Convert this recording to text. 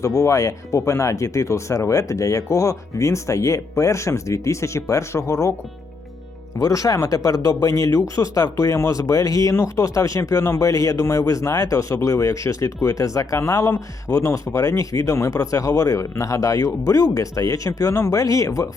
Здобуває по пенальті титул Сервет, для якого він стає першим з 2001 року. Вирушаємо тепер до Бенілюксу, стартуємо з Бельгії. Ну, хто став чемпіоном Бельгії, я думаю, ви знаєте, особливо якщо слідкуєте за каналом. В одному з попередніх відео ми про це говорили. Нагадаю, Брюгге стає чемпіоном Бельгії в